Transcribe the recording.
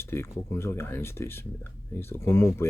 수도 있고 금속이 아닐 수도 있습니다. 그래서 고무부에.